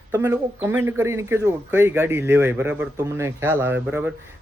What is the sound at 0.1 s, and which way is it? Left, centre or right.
Speech, centre.